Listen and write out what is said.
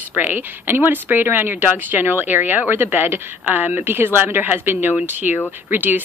Spray, and you want to spray it around your dog's general area or the bed because lavender has been known to reduce